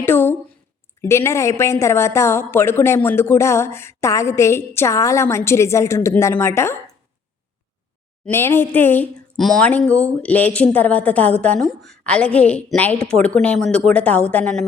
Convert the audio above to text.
Night dinner అయిపోయిన తర్వాత పడుకునే ముందు కూడా తాగితే చాలా మంచి రిజల్ట్ ఉంటుందన్నమాట. నేనైతే మార్నింగు లేచిన తర్వాత తాగుతాను, అలాగే నైట్ పడుకునే ముందు కూడా తాగుతాను.